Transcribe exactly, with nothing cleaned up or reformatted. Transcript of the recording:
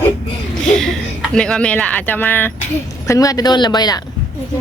นึกว่าแม่ละอาจจะมาเพิ่นเมื่อจะโดนแล้วบ่ล่ะ